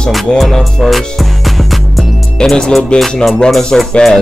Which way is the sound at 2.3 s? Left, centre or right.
Centre.